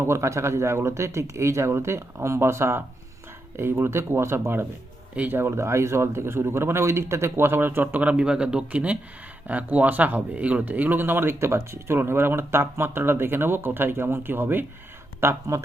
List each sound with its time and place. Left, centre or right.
0.0 s speech: right
8.1 s speech: centre; by 14.6 s right
15.2 s speech: right